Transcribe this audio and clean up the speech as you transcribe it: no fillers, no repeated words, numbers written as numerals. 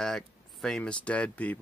Famous dead people.